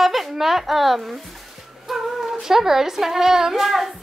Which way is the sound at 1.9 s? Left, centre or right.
Centre.